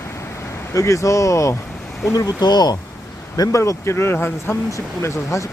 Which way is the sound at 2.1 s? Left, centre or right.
Left.